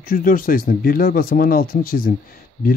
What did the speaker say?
304 sayısında birler basamağının altını çizdim.